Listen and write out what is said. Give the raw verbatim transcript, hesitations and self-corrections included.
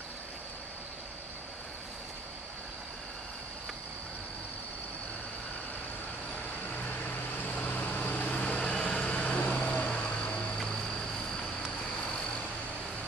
(no speech)